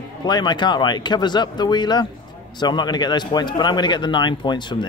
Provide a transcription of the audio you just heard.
Play my Cartwright. It covers up the wheeler, so I'm not going to get those points, but I'm going to get the 9 points from this.